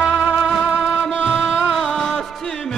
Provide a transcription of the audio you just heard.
Μας.